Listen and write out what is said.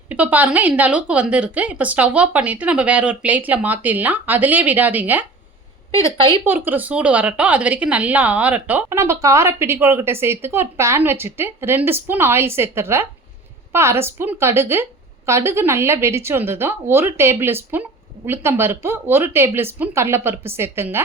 இப்போ பாருங்கள், இந்த அளவுக்கு வந்து இருக்குது. இப்போ ஸ்டவ் ஆஃப் பண்ணிவிட்டு நம்ம வேறு ஒரு பிளேட்டில் மாற்றிடலாம். அதிலே விடாதீங்க. இப்போ இது கை பொறுக்கிற சூடு வரட்டும், அது வரைக்கும் நல்லா ஆறட்டும். இப்போ நம்ம கார பிடி கொழுக்கட்டை சேர்த்துக்கு ஒரு பேன் வச்சுட்டு 2 ஸ்பூன் ஆயில் சேர்த்துட்றேன். இப்போ அரை ஸ்பூன் கடுகு. கடுகு நல்லா வெடித்து வந்ததும் 1 டேபிள் ஸ்பூன் உளுத்தம்பருப்பு, 1 டேபிள் ஸ்பூன் கடலைப்பருப்பு சேர்த்துங்க.